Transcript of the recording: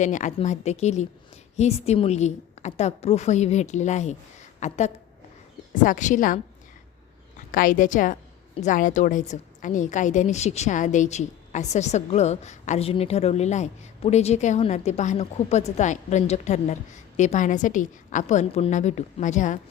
त्याने आत्महत्या केली. हीच ती मुलगी. आता प्रूफही भेटलेला आहे. आता साक्षीला कायद्याच्या जाळ्यात ओढायचं आणि कायद्याने शिक्षा द्यायची असं सगळं अर्जुनने ठरवलेलं आहे. पुढे जे काय होणार ते पाहणं खूपच आता रंजक ठरणार. ते पाहण्यासाठी आपण पुन्हा भेटू. माझ्या.